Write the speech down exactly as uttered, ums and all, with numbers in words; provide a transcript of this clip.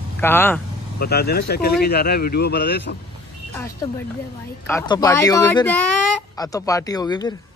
कहाँ? बता देना क्या क्या लेके जा रहा है, वीडियो बना दे सब। आज तो बर्थडे भाई, आज तो पार्टी होगी फिर, आज तो पार्टी होगी फिर।